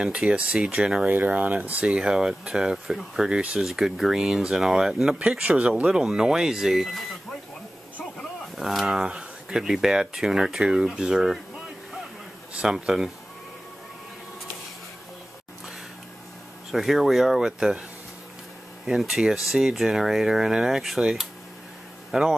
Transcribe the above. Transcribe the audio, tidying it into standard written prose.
NTSC generator on it and see how it, if it produces good greens and all that. And the picture is a little noisy. Could be bad tuner tubes or something. So here we are with the NTSC generator, and it actually, I don't